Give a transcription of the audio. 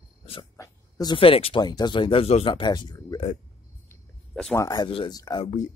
Those are FedEx planes. Those are not passenger. That's why I have those.